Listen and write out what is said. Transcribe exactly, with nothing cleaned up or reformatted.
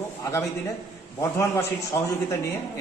আগামী দিনে বর্ধমানবাসীর সহযোগিতা নিয়ে।